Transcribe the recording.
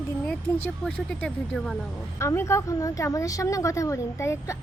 দিনে 365টা ভিডিও বানাবো। আমি কখনো ক্যামেরার সামনে কথা বলিনি, তাই একটু।